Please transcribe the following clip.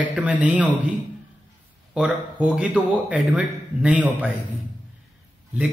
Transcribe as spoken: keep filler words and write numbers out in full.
Act में नहीं होगी और होगी तो वो एडमिट नहीं हो पाएगी। लेकिन।